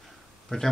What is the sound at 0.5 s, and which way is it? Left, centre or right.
Speech, left.